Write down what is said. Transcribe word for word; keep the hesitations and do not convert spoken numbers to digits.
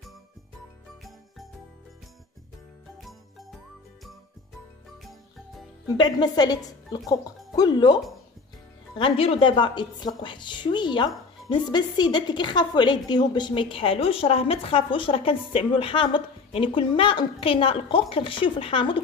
من بعد ما ساليت القوق كله غنديرو دابا يتسلق واحد شوية. بالنسبة للسيدات اللي كيخافوا على يديهم باش ما يكحالوش، راه ما تخافوش، راه كنستعملوا الحامض، يعني كل ما نقينا القوق كنخشيو في الحامض.